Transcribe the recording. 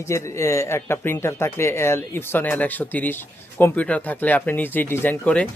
নিজের একটা প্রিন্টার থাকলে Epson L130 computer থাকলে আপনি নিজেই ডিজাইন করে।